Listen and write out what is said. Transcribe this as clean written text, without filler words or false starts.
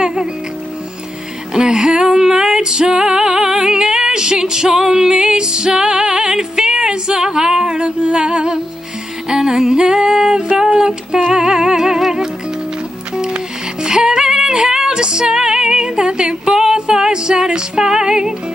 And I held my tongue as she told me, son, fear is the heart of love. And I never looked back. If heaven and hell decide that they both are satisfied,